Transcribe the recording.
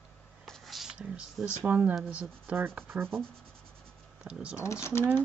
There's this one that is a dark purple. That is also new.